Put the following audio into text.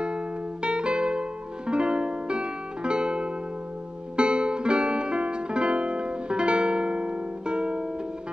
(no speech)